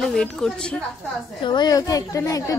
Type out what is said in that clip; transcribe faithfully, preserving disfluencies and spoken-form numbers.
Wait করছি। সবাই ওকে একটা না একটা।